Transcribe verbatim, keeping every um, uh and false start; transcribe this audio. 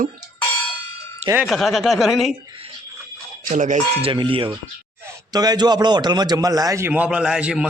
એ કકડા કકડા કરે નહીં. ચલો ગાઈસ, જમી લઈએ હવે. તો ગાઈસ, જો આપણે હોટલમાં જમવા લાયા છીએ, એમાં આપણે લાયા છીએ.